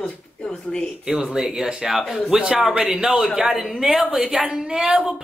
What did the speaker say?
It was lit. It was lit, yes, y'all. Which y'all already know. If y'all never.